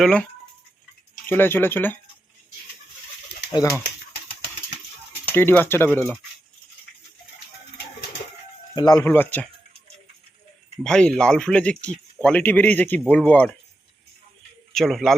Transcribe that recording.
বেরোলো, চলে চলে চলে। এই দেখো টেডি বাচ্চাটা বেরোলো, লাল ফুল বাচ্চা। ভাই লাল ফুলে যে কি কোয়ালিটি বেরিয়েছে কি বলবো আর। চলো লাল।